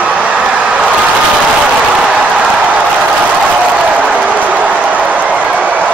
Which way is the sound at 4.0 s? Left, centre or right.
Right.